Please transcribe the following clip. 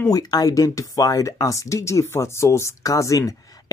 We identified as DJ Fatxo's cousin.